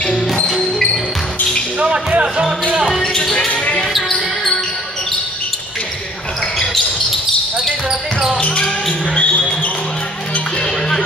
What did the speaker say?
やっていいぞ、やっていいぞ。